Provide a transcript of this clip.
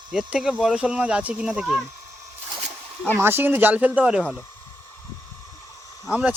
এর থেকে বড় শোল মাছ আছে কিনা তো কে জানে। আর মাসি কিন্তু জাল ফেলতে পারে ভালো। আমরা।